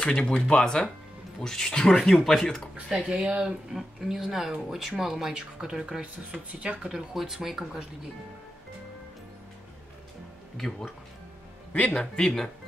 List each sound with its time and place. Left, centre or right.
0.0 s speech: centre
3.1 s speech: centre
11.7 s speech: left
12.0 s speech: centre